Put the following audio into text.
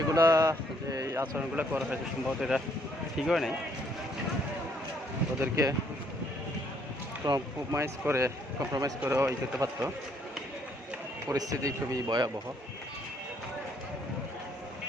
এগুলা যে এই আচরণগুলো করা হয়েছে সম্ভবত এটা ঠিক হয় নাই। ওদেরকে কম্প্রোমাইজ করে ই করতে পারতো। পরিস্থিতি খুবই ভয়াবহ।